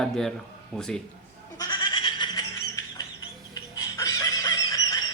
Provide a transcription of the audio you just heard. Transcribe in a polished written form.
Brother Jose.